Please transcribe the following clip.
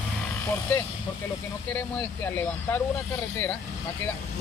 ¿Por qué? Porque lo que no queremos es que al levantar una carretera va a quedar.